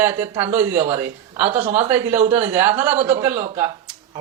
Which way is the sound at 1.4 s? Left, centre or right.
Right.